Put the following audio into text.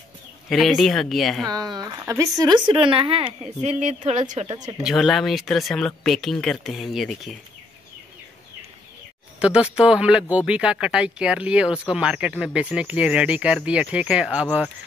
Ready हो गया है। हाँ, अभी शुरू शुरू ना है, इसीलिए थोड़ा छोटा छोटा। झोला में इस तरह से हम लोग पैकिंग करते हैं, ये देखिए। तो दोस्तों हम लोग गोभी का कटाई कर लिए और उसको मार्केट में बेचने के लिए रेडी कर दिए, ठीक है। अब।